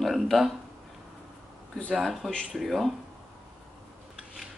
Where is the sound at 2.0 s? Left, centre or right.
Centre.